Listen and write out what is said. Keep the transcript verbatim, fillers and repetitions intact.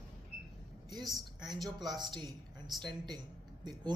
Is angioplasty and stenting the